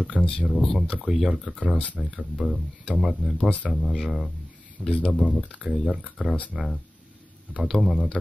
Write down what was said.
Консервах он такой ярко-красный, как бы томатная паста, она же без добавок такая ярко-красная. А потом она так.